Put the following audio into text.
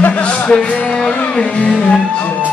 Spare a minute.